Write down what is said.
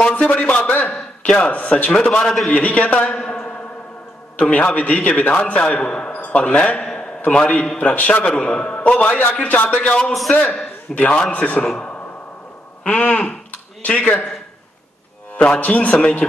कौन सी बड़ी बात है? क्या सच में तुम्हारा दिल यही कहता है? तुम यहाँ विधि के विधान से आए हो और मैं तुम्हारी रक्षा करूंगा। ओ भाई, आखिर चाहते क्या हो मुझसे? ध्यान से सुनो। ठीक है। प्राचीन समय की।